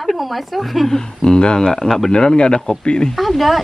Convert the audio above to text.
Mau masuk? Enggak beneran enggak ada kopi nih. Ada.